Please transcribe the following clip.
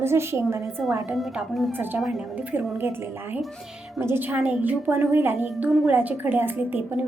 थोडंसं शेंगदाण्याचं वाटण मी टाकून मिक्सरच्या भांड्यामध्ये फिरवून घेतलेलं आहे. म्हणजे छान एकजीव पण होईल आणि एक दोन गुळाचे खडे असले ते पण.